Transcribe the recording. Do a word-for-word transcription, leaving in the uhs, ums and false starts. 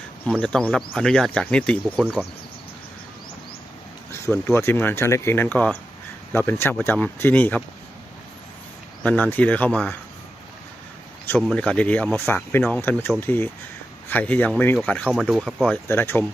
มันจะต้องรับอนุญาตจากนิติบุคคลก่อน ส่วนตัวทีมงานช่างเล็กเองนั้นก็เราเป็นช่างประจำที่นี่ครับ นานๆทีเลยเข้ามา ชมบรรยากาศดีๆเอามาฝากพี่น้องท่านผู้ชมที่ใครที่ยังไม่มีโอกาสเข้ามาดูครับ ก็จะได้ชม